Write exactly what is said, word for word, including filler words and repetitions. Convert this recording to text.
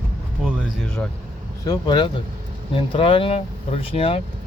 В поле з'їжджати. Все, порядок. Нейтрально, ручняк.